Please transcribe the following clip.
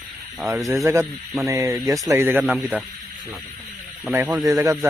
আর যে জায়গা মানে গেছলা, এই জায়গার নাম কিতা? সোনাতলা। মানে এখন যে জায়গা।